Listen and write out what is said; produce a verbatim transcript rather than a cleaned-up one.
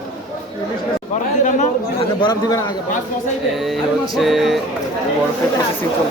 বরফ দিবেন না? বরফ দিবেন আগে। এই হচ্ছে বরফের প্রসেসিং।